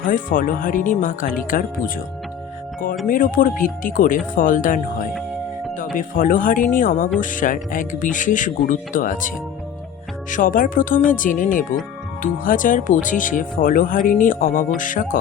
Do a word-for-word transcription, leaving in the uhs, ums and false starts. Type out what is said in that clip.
হয় ফলহারিণী মা কালিকার পুজো। কর্মের ওপর ভিত্তি করে ফলদান হয়, তবে ফলহারিণী অমাবস্যার এক বিশেষ গুরুত্ব আছে। সবার প্রথমে জেনে নেব দু হাজার পঁচিশে ফলহারিণী অমাবস্যা।